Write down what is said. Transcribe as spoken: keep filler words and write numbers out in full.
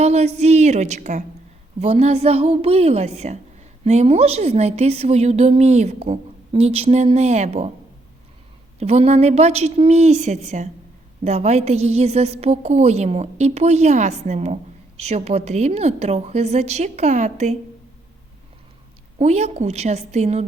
Зірочка. Вона загубилася, не може знайти свою домівку, нічне небо. Вона не бачить місяця. Давайте її заспокоїмо і пояснимо, що потрібно трохи зачекати. У яку частину